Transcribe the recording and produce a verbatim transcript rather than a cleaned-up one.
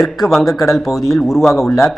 தெற்கு வங்கக்கடல் பகுதியில் உருவாக உள்ள.